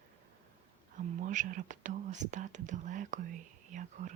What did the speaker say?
А може раптово стати далекою, як.